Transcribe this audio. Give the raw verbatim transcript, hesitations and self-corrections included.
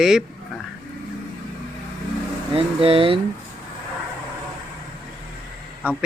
Tape. And then, ang